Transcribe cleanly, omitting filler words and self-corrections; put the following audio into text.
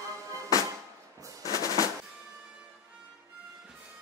(no speech)